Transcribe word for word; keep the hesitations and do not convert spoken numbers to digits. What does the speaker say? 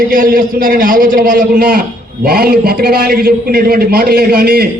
రాజకీయాలు చేస్తున్నారనే ఆలోచన వాళ్ళకున్నా వాళ్ళు బతకడానికి చెప్పుకునేటువంటి మాటలే కానీ.